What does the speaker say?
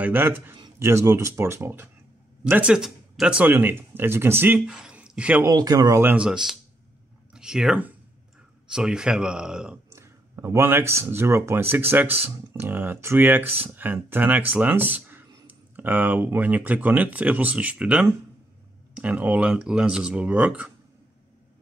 Like that, just go to sports mode. That's it. That's all you need. As you can see, you have all camera lenses here. So you have a 1x, 0.6x, 3x and 10x lens. When you click on it, it will switch to them and all lenses will work.